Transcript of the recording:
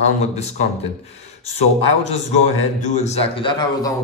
Unlock this content. So I will just go ahead, do exactly that. I will download.